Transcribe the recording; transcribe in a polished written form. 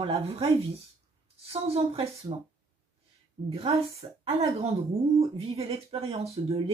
La vraie vie, sans empressement. Grâce à la grande roue, vivez l'expérience de